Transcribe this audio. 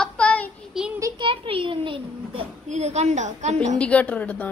അപ്പൊ ഇൻഡിക്കേറ്റർ ചെയ്യുന്നുണ്ട്. ഇത് കണ്ടോ? കണ്ടോ? ഇൻഡിക്കേറ്റർ എടുത്താണ്.